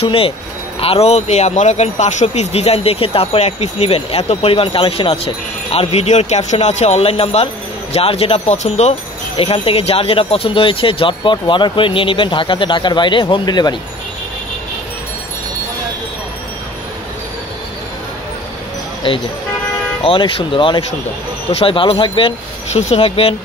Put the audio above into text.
শুনে আরও মনে করেন 500 পিস ডিজাইন দেখে তারপর এক পিস নেবেন, এত পরিমাণ কালেকশন আছে। আর ভিডিওর ক্যাপশনে আছে অনলাইন নাম্বার, যার যেটা পছন্দ এখান থেকে যার যেটা পছন্দ হয়েছে ঝটপট অর্ডার করে নিয়ে নেবেন। ঢাকাতে, ঢাকার বাইরে হোম ডেলিভারি। এই যে অনেক সুন্দর, অনেক সুন্দর। তো সবাই ভালো থাকবেন, সুস্থ থাকবেন।